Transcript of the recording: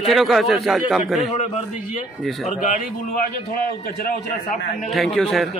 चलो का सर काम करें, थोड़े भर दीजिए जी सर, और गाड़ी बुलवा के थोड़ा कचरा उचरा साफ करने का। Thank you sir.